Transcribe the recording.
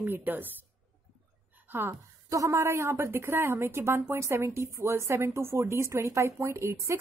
हाँ, तो हमारा यहाँ पर दिख रहा है हमें कि 1.724 D is 25.86।